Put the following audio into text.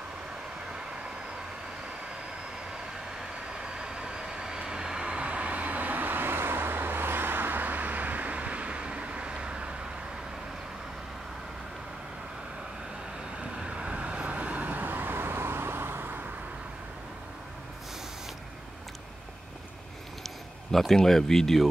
Nothing like a video.